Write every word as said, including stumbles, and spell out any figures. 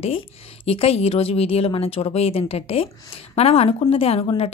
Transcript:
ఇక ఈరోజు వీడియోలో మనం చూడబోయేది ఏంటంటే, మనం అనుకున్నది అనుకున్నట్టు.